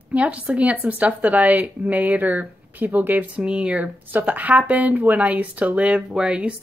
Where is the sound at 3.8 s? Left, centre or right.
Right.